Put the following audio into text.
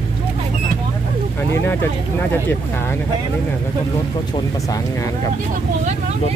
อันนี้น่าจะเจ็บขานะครับ อันนี้นะแล้วก็รถก็ชนประสานงานกับ รถ